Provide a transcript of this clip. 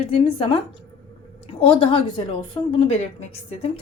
Zaman o daha güzel olsun. Bunu belirtmek istedim.